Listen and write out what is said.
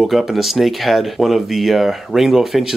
Woke up and the snake had one of the rainbow finches.